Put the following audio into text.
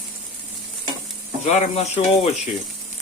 Жаримо наші овочі.